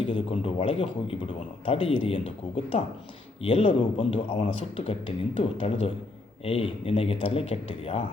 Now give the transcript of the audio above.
ಜಿಗಿದುಕೊಂಡು ಒಳಗೆ ಹೋಗಿಬಿಡುವನು, ತಡೆಯಿರಿ ಎಂದು ಕೂಗುತ್ತಾ ಎಲ್ಲರೂ ಬಂದು ಅವನ ಸುತ್ತುಗಟ್ಟಿ ನಿಂತು ತಡೆದು, ಏಯ್, ನಿನಗೆ ತಲೆ ಕೆಟ್ಟಿದೆಯಾ?